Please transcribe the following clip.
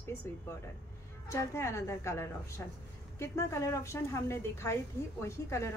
Piece with border. चलते हैं another colour option. कितना कलर ऑप्शन हमने दिखाई थी वही कलर।